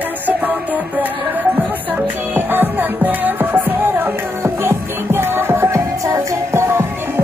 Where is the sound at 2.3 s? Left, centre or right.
Right.